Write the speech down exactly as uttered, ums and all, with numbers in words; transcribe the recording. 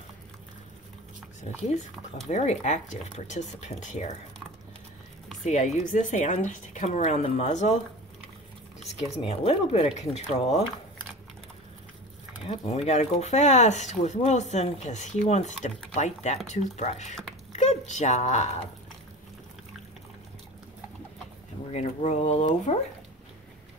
So he's a very active participant here. You see, I use this hand to come around the muzzle. Just gives me a little bit of control. Yep, and we gotta go fast with Wilson because he wants to bite that toothbrush. Good job. And we're gonna roll over.